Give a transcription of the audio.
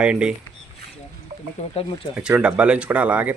అండి. చూడండి, డబ్బాలోంచి కూడా అలాగే.